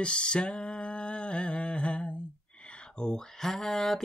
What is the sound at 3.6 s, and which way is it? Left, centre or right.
Mantra, centre.